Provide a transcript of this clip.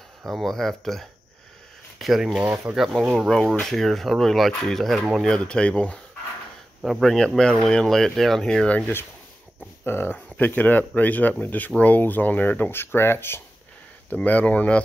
I'm gonna have to cut him off. I got my little rollers here. I really like these. I had them on the other table. I'll bring that metal in, lay it down here. I can just pick it up, raise it up, and it just rolls on there. It don't scratch the metal or nothing.